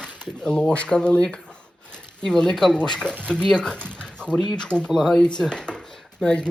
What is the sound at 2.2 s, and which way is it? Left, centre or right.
Speech, left.